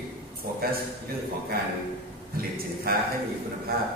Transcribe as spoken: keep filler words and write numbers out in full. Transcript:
โฟกัสเรื่องของการผลิตสินค้าให้มีคุณภาพ